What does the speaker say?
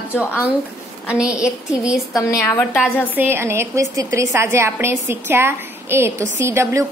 આપજો અંક. અને 1થી 20 તમને આવડતા જ હશે અને 21થી 30 આજે આપણે શીખ્યા એ. તો CW.